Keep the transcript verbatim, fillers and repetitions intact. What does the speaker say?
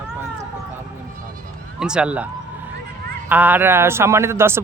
আপ্যায়ন করতে পারবো ইনশাল্লাহ। ইনশাল্লাহ। আর আহ, সম্মানিত দর্শক।